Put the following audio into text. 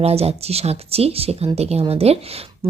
যাচ্ছি সাকচি, সেখান থেকে আমাদের।